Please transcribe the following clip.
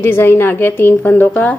Design आ गया 3 फंदों का।